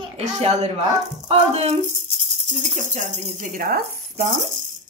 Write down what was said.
Eşyaları var. Aldım. Müzik yapacağız Deniz'le birazdan.